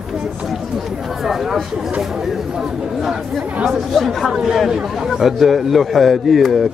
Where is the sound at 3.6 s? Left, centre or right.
Centre.